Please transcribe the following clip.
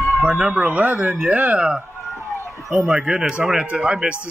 By number 11, yeah. Oh my goodness, I'm gonna have to. I missed.